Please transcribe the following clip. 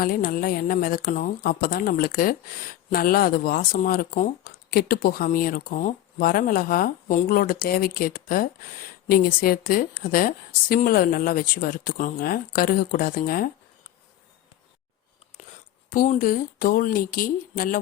நல்லா எண்ணெய் மிதக்கணும். அப்போ தான் நம்மளுக்கு நல்லா அது வாசமாக இருக்கும், கெட்டு போகாமையும் இருக்கும். வரமிளகா உங்களோட தேவைக்கேற்ப நீங்கள் சேர்த்து அதை சிம்மில் நல்லா வச்சு வறுத்துக்கணுங்க, கருகக்கூடாதுங்க. பூண்டு தோல் நீக்கி நல்லா